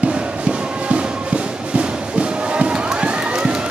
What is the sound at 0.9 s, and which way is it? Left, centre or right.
Music, right.